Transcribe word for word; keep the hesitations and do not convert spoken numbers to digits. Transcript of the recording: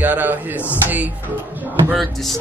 Got out here safe, burnt the